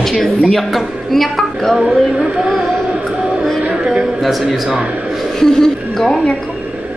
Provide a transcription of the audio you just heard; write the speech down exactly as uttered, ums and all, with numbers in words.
Gnocco. Gnocco. Go Liverpool, go Liverpool. That's a new song. Go Gnocco.